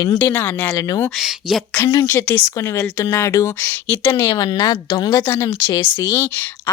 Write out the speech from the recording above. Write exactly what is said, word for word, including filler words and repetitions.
వెండి నాణేలను ఎక్కడి నుంచి తీసుకుని వెళ్తున్నాడు? ఇతనేమన్నా దొంగతనం చేసి.